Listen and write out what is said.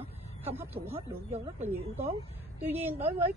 Không hấp thụ hết được do rất là nhiều yếu tố. Tuy nhiên đối với